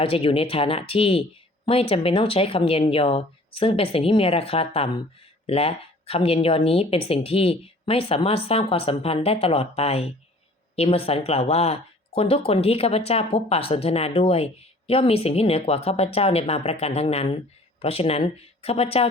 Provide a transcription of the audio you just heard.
เราจะอยู่ในฐานะที่ไม่จำเป็นต้องใช้คำเยินยอ ซึ่งเป็นสิ่งที่มีราคาต่ำ และคำเยินยอนี้เป็นสิ่งที่ไม่สามารถสร้างความสัมพันธ์ได้ตลอดไป เอเมอร์สันกล่าวว่า คนทุกคนที่ข้าพเจ้าพบปะสนทนาด้วย ย่อมมีสิ่งที่เหนือกว่าข้าพเจ้าในบางประการทั้งนั้น เพราะฉะนั้นข้าพเจ้า